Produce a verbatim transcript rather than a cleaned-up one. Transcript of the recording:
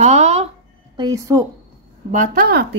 بطاطس، بطاطس.